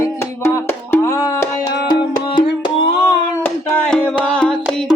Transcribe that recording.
কিবা আয় আমার মনটায় বাকি।